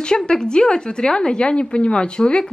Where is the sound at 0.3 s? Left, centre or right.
Centre.